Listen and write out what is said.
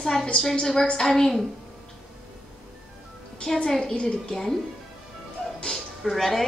Decide if it strangely works. I mean, I can't say I'd eat it again. Ready?